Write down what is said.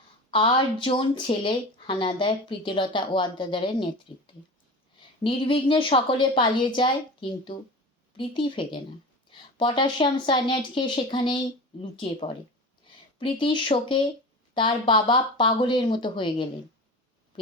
8 জন ছেলে হানা দেয় প্রীতিলতা ওয়াদ্দেদারের নেতৃত্বে। নির্বিঘ্নে সকলে পালিয়ে যায়, কিন্তু প্রীতি ফেরে না। পটাশিয়াম সায়ানাইড খেয়ে সেখানেই লুটিয়ে পড়ে। প্রীতির শোকে তার বাবা পাগলের মতো হয়ে গেলেন।